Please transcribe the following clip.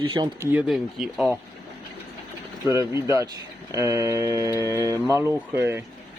51, o, które widać, maluchy.